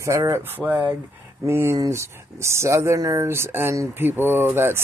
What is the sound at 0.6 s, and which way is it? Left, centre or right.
Speech, right.